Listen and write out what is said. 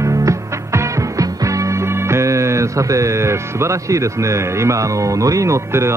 さて、素晴らしいですね。今ノリに乗ってる。